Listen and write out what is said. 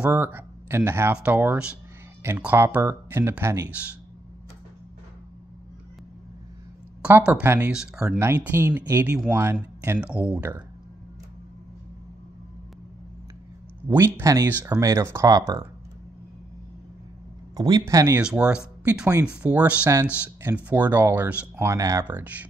Silver in the half dollars and copper in the pennies. Copper pennies are 1981 and older. Wheat pennies are made of copper. A wheat penny is worth between 4 cents and $4 on average.